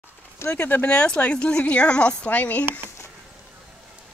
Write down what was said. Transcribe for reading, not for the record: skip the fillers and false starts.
Look at the banana slugs leaving your arm all slimy.